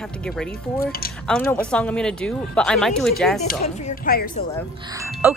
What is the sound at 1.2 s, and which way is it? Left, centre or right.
Speech, centre.